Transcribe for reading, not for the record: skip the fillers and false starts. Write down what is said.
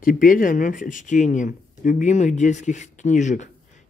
Теперь займемся чтением любимых детских книжек.